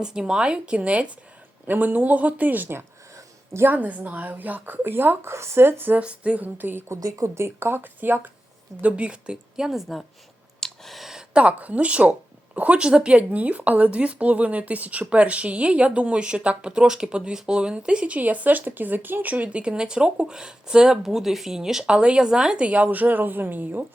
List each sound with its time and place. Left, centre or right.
0.0 s speech: centre; by 2.6 s right
3.7 s speech: right
4.8 s speech: right
5.3 s speech: right
6.0 s speech: right
6.8 s speech: right
8.8 s speech: right
10.6 s a sound: centre
11.2 s speech: right
22.6 s speech: right